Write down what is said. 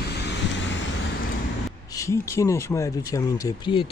Și cine își mai aduce aminte, prieteni?